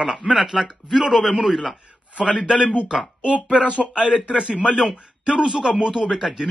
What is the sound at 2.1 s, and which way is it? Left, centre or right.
Speech, right.